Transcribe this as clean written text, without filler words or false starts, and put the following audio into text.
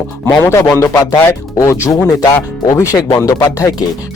মমতা বন্দ্যোপাধ্যায় ও যুবনেতা অভিষেক বন্দ্যোপাধ্যায়কে।